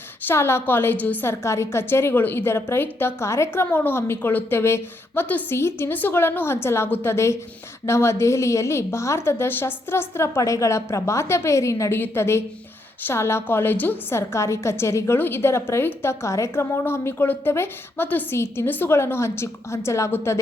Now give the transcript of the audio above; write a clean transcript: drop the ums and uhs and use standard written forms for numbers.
ಶಾಲಾ, ಕಾಲೇಜು, ಸರ್ಕಾರಿ ಕಚೇರಿಗಳು ಇದರ ಪ್ರಯುಕ್ತ ಕಾರ್ಯಕ್ರಮವನ್ನು ಹಮ್ಮಿಕೊಳ್ಳುತ್ತವೆ ಮತ್ತು ಸಿಹಿ ತಿನಿಸುಗಳನ್ನು ಹಂಚಲಾಗುತ್ತದೆ. ನವದೆಹಲಿಯಲ್ಲಿ ಭಾರತದ ಸಶಸ್ತ್ರ ಪಡೆಗಳ ಪ್ರಭಾತ ಭೇರಿ ನಡೆಯುತ್ತದೆ. ಶಾಲಾ, ಕಾಲೇಜು, ಸರ್ಕಾರಿ ಕಚೇರಿಗಳು ಇದರ ಪ್ರಯುಕ್ತ ಕಾರ್ಯಕ್ರಮವನ್ನು ಹಮ್ಮಿಕೊಳ್ಳುತ್ತವೆ ಮತ್ತು ಸಿಹಿ ತಿನಿಸುಗಳನ್ನು ಹಂಚಲಾಗುತ್ತದೆ.